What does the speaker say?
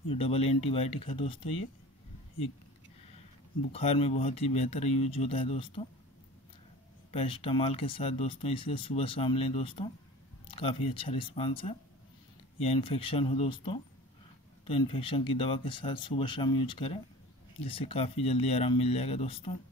ये double antibiotic है दोस्तों। ये बुखार में बहुत ही बेहतर यूज होता है दोस्तों। पैरासिटामॉल के साथ दोस्तों इसे सुबह शाम लें दोस्तों, काफ़ी अच्छा रिस्पांस है। या इन्फेक्शन हो दोस्तों तो इन्फेक्शन की दवा के साथ सुबह शाम यूज करें, जिससे काफ़ी जल्दी आराम मिल जाएगा दोस्तों।